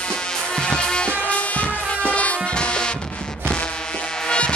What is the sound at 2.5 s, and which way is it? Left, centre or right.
Music, left.